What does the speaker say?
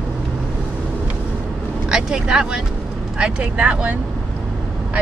I take that one. I take that one.